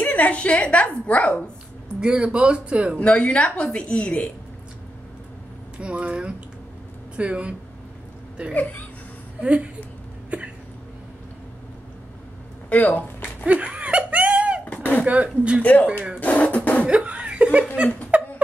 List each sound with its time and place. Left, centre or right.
0.0 s a woman's voice: left
2.0 s speech: centre
3.0 s a woman's voice: left
5.8 s speech: right
9.4 s speech: right
10.3 s hiccup: right
12.6 s speech: left
13.5 s laughter: right
14.6 s a sound: left
15.0 s speech: right
15.6 s speech: left
16.8 s speech: right
18.1 s a sound: right